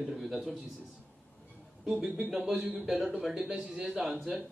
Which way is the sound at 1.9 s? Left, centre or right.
Centre.